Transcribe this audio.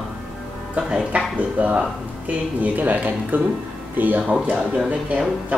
Có thể cắt được nhiều cái loại cành cứng thì hỗ trợ cho cái kéo.